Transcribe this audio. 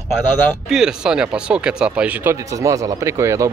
Pa je dal. Pir, Sanja pa sokeca, pa je že tortico zmazala, preko je dal.